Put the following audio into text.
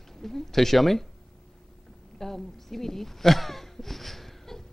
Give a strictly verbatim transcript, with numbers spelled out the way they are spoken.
Mm-hmm. Tastes yummy? Um, C B D.